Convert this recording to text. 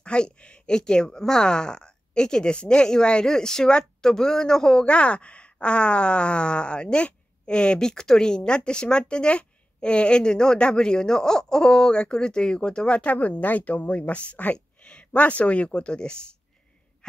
はい。エケ、まあ、エケですね。いわゆるシュワットブーの方が、ね、 victory になってしまってね、N の W の O が来るということは多分ないと思います。はい。まあ、そういうことです。